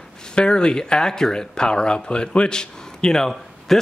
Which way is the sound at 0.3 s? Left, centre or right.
Left.